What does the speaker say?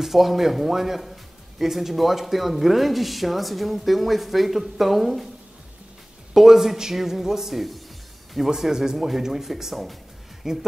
Forma errônea, esse antibiótico tem uma grande chance de não ter um efeito tão positivo em você. E você às vezes morrer de uma infecção. Então,